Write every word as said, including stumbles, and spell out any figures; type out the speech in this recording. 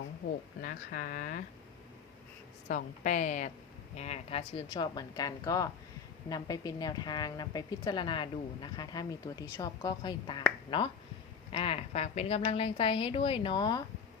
หกนะคะ สองแปดอ่าถ้าชื่นชอบเหมือนกันก็ นำไปเป็นแนวทางนำไปพิจารณาดูนะคะ ถ้ามีตัวที่ชอบก็ค่อยตามเนาะ อ่าฝากเป็นกำลังแรงใจให้ด้วยเนาะ